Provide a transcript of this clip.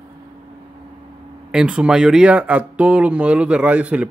En su mayoría a todos los modelos de radio se le